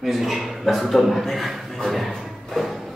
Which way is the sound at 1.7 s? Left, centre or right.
Centre.